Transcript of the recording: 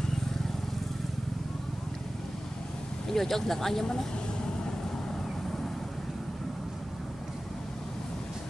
យកចុងស្លឹកឲ្យខ្ញុំណា។